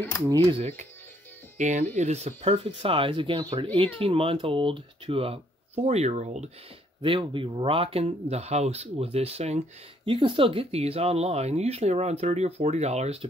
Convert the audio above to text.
Music, and it is the perfect size, again, for an 18-month-old to a 4-year-old. They will be rocking the house with this thing. You can still get these online, usually around $30 or $40,